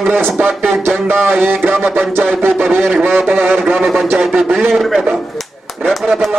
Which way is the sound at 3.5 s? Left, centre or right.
Centre.